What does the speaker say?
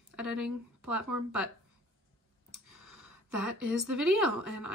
editing platform. But that is the video, and